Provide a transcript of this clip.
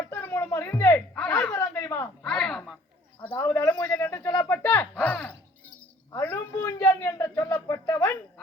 மூலம் அறிந்தேன். யார் வரான் தெரியுமா? அதாவது அலும்பூஞ்சன் என்று சொல்லப்பட்ட அலும்பூஞ்சன் என்று சொல்லப்பட்டவன்.